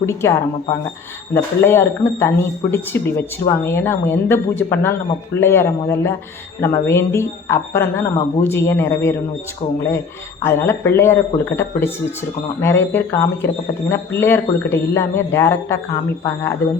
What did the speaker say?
பிடிக்க ஆரம்பிப்பாங்க. அந்த பிள்ளையாருக்குன்னு தனி பிடிச்சி இப்படி வச்சுருவாங்க. ஏன்னா அவங்க எந்த பூஜை பண்ணாலும் நம்ம பிள்ளையாரை முதல்ல நம்ம வேண்டி அப்புறம் தான் நம்ம பூஜையே நிறைவேறணும்னு வச்சுக்கோங்களேன். அதனால் பிள்ளையார் கொழுக்கட்டை பிடிச்சி வச்சுருக்கணும். நிறைய பேர் காமிக்கிறப்ப பார்த்திங்கன்னா பிள்ளையார் கொழுக்கட்டை இல்லாமல் டேரெக்டாக காமிப்பாங்க. அது வந்து.